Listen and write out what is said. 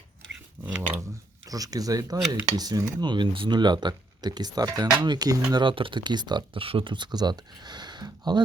Ладно. Трошки заїдає якийсь він, ну, він з нуля так, такий стартер. Ну, який генератор, такий стартер, що тут сказати. Але